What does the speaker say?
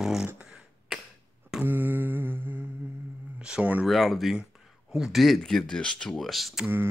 So in reality, who did give this to us?